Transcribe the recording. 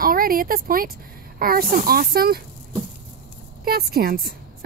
Already at this point are some awesome gas cans.